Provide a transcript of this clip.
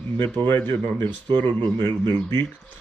Не поведено ні в сторону, ні в бік.